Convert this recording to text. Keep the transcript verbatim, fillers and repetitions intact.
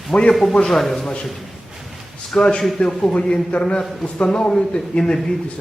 Моє побажання, значить, скачуйте, у кого є інтернет, установлюйте і не бійтеся.